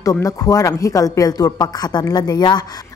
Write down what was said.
Tawmna khuar ang hi kal pel tur pakhat an la nei a.